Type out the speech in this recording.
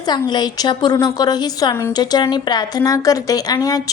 चांगल्या इच्छा पूर्ण करो ही स्वामींच्या चरणी प्रार्थना करते आणि आजची.